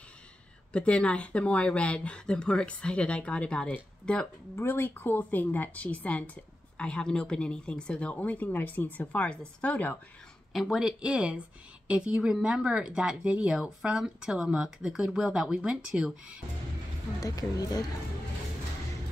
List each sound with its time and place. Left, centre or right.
0.7 s a woman's voice: centre
4.6 s a woman's voice: left
10.5 s speech: centre
17.2 s speech: left